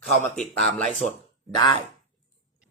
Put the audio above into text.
เข้ามาติดตามไลฟ์สดได้